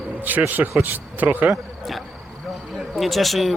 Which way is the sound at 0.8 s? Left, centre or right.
Right.